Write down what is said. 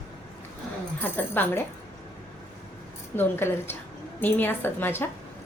हातात बांगड्या दोन कलरच्या नेहमी असतात माझ्या.